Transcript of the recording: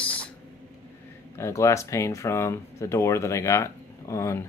A glass pane from the door that I got on.